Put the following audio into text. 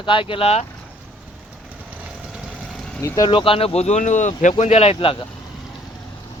काय केला, इतर लोकांना बुजवून फेकून दिला इथला.